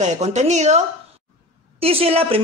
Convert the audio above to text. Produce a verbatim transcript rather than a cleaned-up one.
De contenido. Y si es la primera